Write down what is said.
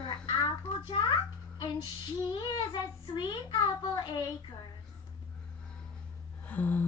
Applejack, and she is at Sweet Apple Acres.